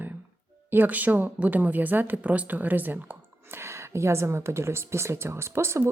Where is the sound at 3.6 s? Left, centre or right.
Right.